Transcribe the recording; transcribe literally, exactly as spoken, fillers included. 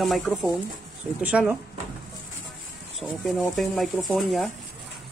Microphone. So ito siya, no? So okay na okay yung microphone niya.